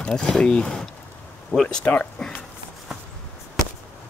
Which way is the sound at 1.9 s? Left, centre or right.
Left.